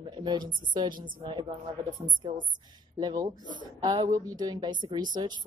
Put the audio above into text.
Emergency surgeons, everyone will have a different skills level. We'll be doing basic research.